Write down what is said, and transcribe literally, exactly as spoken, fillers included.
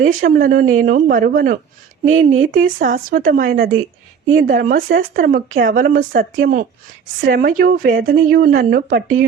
ఉపదేశములను నేను మరువను. నీ నీతి శాశ్వతమైనది, నీ ధర్మశాస్త్రము కేవలము సత్యము. శ్రమయు వేదనయు నన్ను పట్టి.